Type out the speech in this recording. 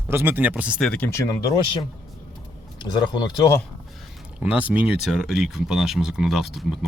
Розмитнення просто стає таким чином дорожчим. За рахунок цього у нас змінюється рік по нашому законодавству митному.